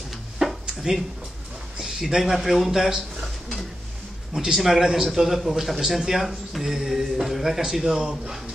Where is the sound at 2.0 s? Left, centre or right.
Centre.